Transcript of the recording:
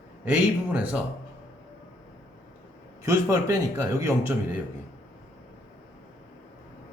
A 부분에서 교집합을 빼니까 여기 0.1이에요. 여기.